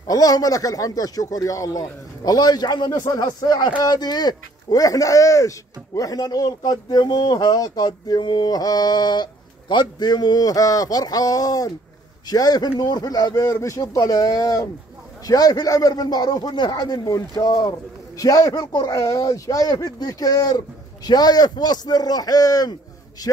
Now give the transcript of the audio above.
اللهم لك الحمد والشكر يا الله. الله يجعلنا نصل هالساعة هذه وإحنا إيش؟ وإحنا نقول قدموها قدموها قدموها. فرحان، شايف النور في الأمر مش الظلام، شايف الأمر بالمعروف والنهي عن المنكر، شايف القرآن، شايف الذكر، شايف وصل الرحم.